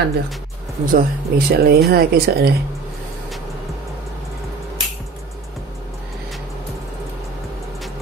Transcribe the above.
Ăn được. Rồi mình sẽ lấy hai cái sợi này.